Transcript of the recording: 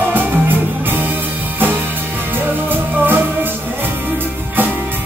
手を下ろしている。